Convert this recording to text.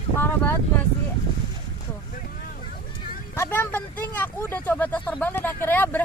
Parah banget gak sih? Tuh. Tapi yang penting aku udah coba tes terbang dan akhirnya.